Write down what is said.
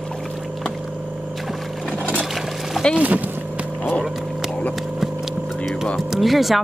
哎，好了，好了，这鲤鱼吧。你是想。